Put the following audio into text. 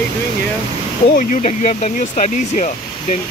Are you doing here? Oh, you have done your studies here. Then.